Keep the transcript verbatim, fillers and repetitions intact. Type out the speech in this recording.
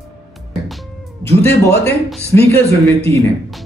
जूते बहुत हैं, स्नीकर्स उनमें तीन हैं।